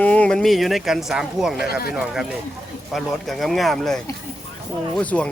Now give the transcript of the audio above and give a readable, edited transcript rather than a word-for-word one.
มันมีอยู่ในกันสามพวงนะครับ พี่น้องครับนี่ปลารดกับงามๆเลย โอ้ยสวง